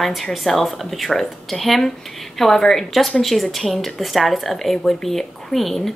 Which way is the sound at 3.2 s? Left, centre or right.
Centre.